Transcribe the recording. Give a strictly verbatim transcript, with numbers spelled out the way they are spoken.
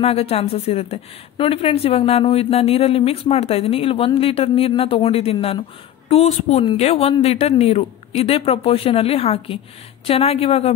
ಆಗೋ ಚಾನ್ಸಸ್ ಇರುತ್ತೆ. ನೋಡಿ ಫ್ರೆಂಡ್ಸ್, ಇವಾಗ ನಾನು ಇದನ್ನ ನೀರಲ್ಲಿ ಮಿಕ್ಸ್ ಮಾಡ್ತಾ ಇದ್ದೀನಿ. ಇಲ್ಲಿ ಒಂದು ಲೀಟರ್ ನೀರನ್ನ ತೊಗೊಂಡಿದ್ದೀನಿ ನಾನು. ಟೂ ಸ್ಪೂನ್ಗೆ ಒಂದು ಲೀಟರ್ ನೀರು ಇದೇ ಪ್ರಪೋರ್ಷನಲ್ಲಿ ಹಾಕಿ ಚೆನ್ನಾಗಿ ಇವಾಗ.